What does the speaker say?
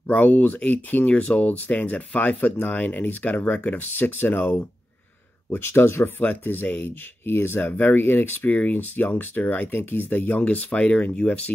Raul's 18 years old, stands at 5'9", and he's got a record of 6-0, which does reflect his age. He is a very inexperienced youngster. I think he's the youngest fighter in UFC